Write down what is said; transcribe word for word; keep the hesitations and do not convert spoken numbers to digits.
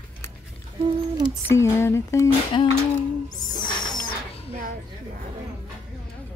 I don't see anything else. No, it's not.